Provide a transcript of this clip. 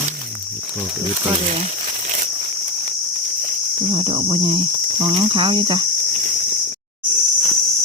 เห็ดกอก็อึด กอแดง ตัวดอกบัวใหญ่ ท้องยังขาวอยู่จ้ะ